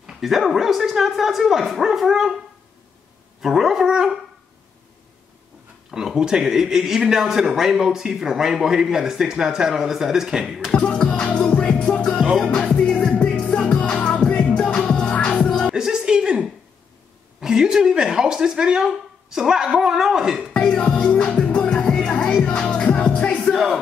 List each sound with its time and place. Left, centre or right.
0.2 s speech: centre
3.4 s speech: centre
5.9 s speech: centre
10.7 s music: centre
11.8 s music: centre
15.0 s music: left
15.3 s music: centre
15.7 s music: centre
17.4 s speech: centre
20.6 s music: left
21.6 s music: centre
23.4 s music: centre